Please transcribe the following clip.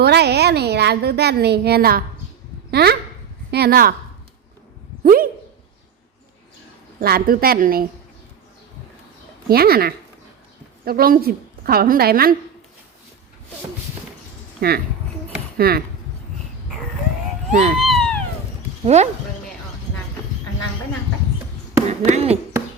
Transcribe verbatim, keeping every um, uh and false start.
ได้แอะนี่หลานตื้อเต้นนี่เห็นเหรอ ฮะเห็นเหรอ เฮ้ย หลานตื้อเต้นนี่ เฮียงอะนะ ตกลงสิเข้าทางใดมัน ฮะ ฮะ ฮะ เฮ้ย เบิ่งแม่ออกให้นั่งอ่ะนั่งไปนั่งไป อ่ะนั่งนี่